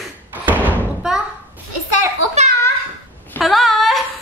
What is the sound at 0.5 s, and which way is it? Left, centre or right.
Slam, right.